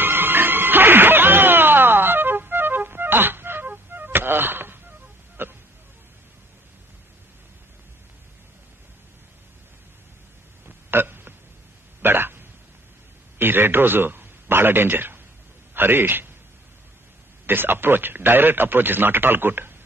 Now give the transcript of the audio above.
ಬೇಡ, ಈ red rose ಬಹಳ danger. Harish, this approach, direct approach is not at all good.